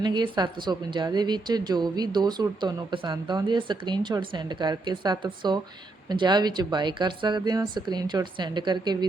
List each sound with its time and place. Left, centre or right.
0.0 s a woman's voice: centre